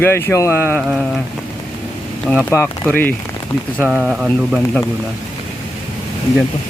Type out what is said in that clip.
Guys, yung mga factory dito sa Canlubang, Laguna. Andiyan po.